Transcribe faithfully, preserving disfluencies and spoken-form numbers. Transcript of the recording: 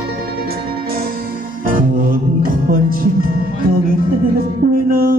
同款情，同彼。